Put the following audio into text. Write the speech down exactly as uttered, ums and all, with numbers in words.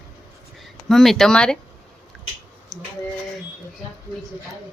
Mummy, તમારે?